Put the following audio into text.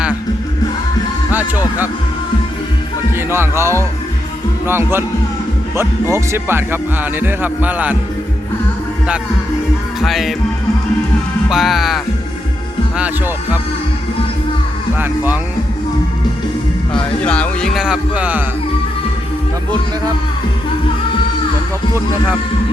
พาโชคครับ เมื่อกี้น้องเขา น้องเพิ่น เบิด60 บาทครับนี่ด้วยครับมาลาน ตัก ไข่ ปลา พาโชคครับ ร้านของ อีหลาของหญิงนะครับ เพื่อ ทำบุญนะครับ สมทบทุนนะครับ